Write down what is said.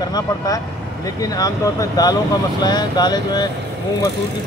करना पड़ता है, लेकिन आमतौर पर दालों का मसला है। दालें जो है मूंग मसूर की।